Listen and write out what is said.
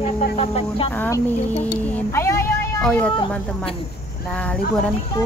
Amin. Oh ya teman-teman, nah liburanku